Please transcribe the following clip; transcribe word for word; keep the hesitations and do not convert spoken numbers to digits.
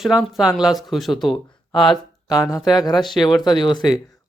परशुराम चांगलाच खुश होतो. आज कान्हाचा या घरात शेवटचा दिवस आहे.